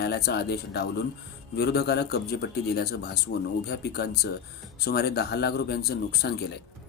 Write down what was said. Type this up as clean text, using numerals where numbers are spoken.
न्यायालयाचा आदेश डावलून विरोधकाला कब्जेपट्टी दिल्याचं भासवून उभ्या पिकांचं सुमारे 10 लाख रुपयांचं नुकसान केलंय.